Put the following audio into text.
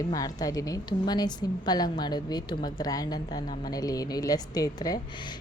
ಮಾಡ್ತಾಯಿದ್ದೀನಿ. ತುಂಬಾ ಸಿಂಪಲಾಗಿ ಮಾಡಿದ್ವಿ, ತುಂಬ ಗ್ರ್ಯಾಂಡ್ ಅಂತ ನಮ್ಮ ಮನೇಲಿ ಏನೂ ಇಲ್ಲ ಸ್ನೇಹಿತರೆ.